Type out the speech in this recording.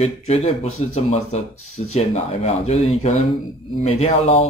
绝对不是这么的时间啦，有没有？就是你可能每天要捞。